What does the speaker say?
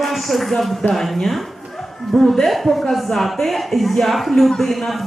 Ваше завдання буде показати, як людина.